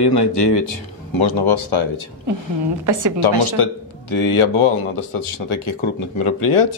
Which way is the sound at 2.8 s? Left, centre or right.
Right.